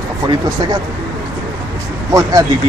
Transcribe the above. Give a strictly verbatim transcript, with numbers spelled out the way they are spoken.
A forintösszeget, majd eddig.